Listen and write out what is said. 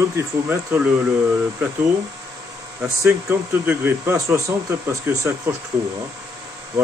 Il faut mettre le plateau à 50 degrés, pas à 60 parce que ça accroche trop, hein.